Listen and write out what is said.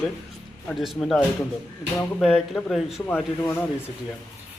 Adjustment ആയിട്ടുണ്ട്. ഇപ്പോൾ നമുക്ക് ബാക്കിലെ ബ്രേക്ക് ഷൂ മാറ്റിയിട്ട് വേണം റീസെറ്റ് ചെയ്യാൻ.